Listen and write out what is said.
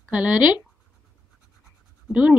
Color it. Do